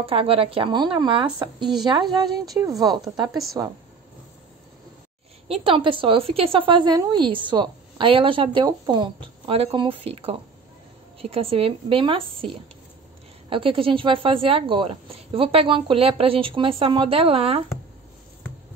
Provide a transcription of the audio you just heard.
Colocar agora aqui a mão na massa e já já a gente volta, tá, pessoal? Então, pessoal, eu fiquei só fazendo isso, ó. Aí ela já deu o ponto. Olha como fica, ó. Fica assim, bem, bem macia. Aí, o que que a gente vai fazer agora? Eu vou pegar uma colher pra gente começar a modelar.